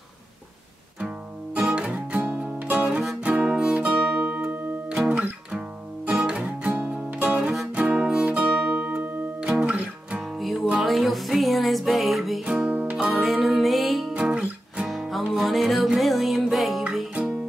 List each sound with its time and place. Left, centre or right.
0.9 s music: centre
3.0 s music: centre
12.9 s music: centre